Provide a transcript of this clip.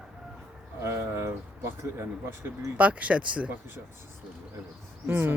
Yani başka bir Bakış açısı. Bakış açısı oluyor. Evet. İnsan.